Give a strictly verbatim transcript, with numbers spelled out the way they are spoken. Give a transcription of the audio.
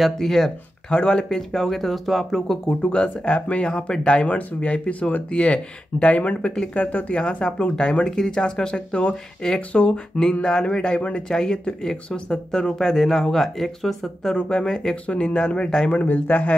जाती है। थर्ड वाले पेज पे आओगे तो दोस्तों आप लोगों को कूटू गर्ल्स ऐप में यहाँ पे diamonds V I P show होती है। डायमंड पे क्लिक करते हो तो यहाँ से आप लोग डायमंड की रिचार्ज कर सकते हो। एक सौ निन्यानवे डायमंड चाहिए तो एक सौ सत्तर रुपये देना होगा। एक सौ सत्तर रुपये में एक सौ निन्यानवे डायमंड मिलता है।